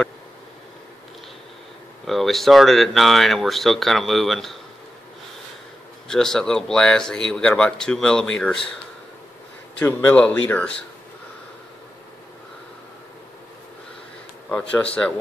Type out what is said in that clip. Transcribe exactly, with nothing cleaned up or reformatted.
Well, we started at nine and we're still kind of moving. Just that little blast of heat. We got about two millimeters, two milliliters. About just that one.